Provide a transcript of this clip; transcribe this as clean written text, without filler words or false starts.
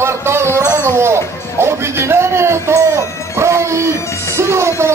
Квартал Ураново. Обединението прави силата!